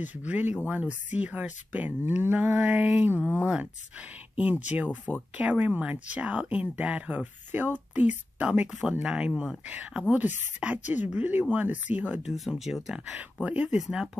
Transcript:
Just really want to see her spend 9 months in jail for carrying my child in that her filthy stomach for 9 months. I just really want to see her do some jail time. But if it's not